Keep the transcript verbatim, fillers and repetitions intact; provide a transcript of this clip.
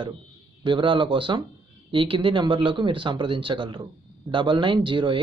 వివరాల కోసం ఈ కింది నెంబర్లకు మీరు సంప్రదించగలరు. Double nine zero eight.